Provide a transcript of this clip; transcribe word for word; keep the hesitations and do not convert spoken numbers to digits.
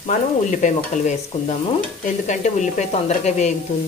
మనం ఉల్లిపాయ ముక్కలు వేసుకుందాము, ఎందుకంటే ఉల్లిపాయ తొందరగా వేగుతుంది.